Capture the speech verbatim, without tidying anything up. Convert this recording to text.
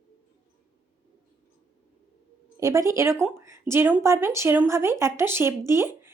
এবারে এরকম যেরম পারবেন সেরমভাবেই একটা শেপ দিয়ে।